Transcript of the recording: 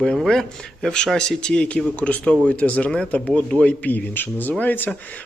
BMW F-шасі, ті, які використовують Ethernet або DoIP, він ще називається.